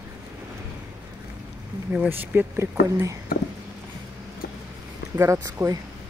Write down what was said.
Велосипед прикольный. Городской.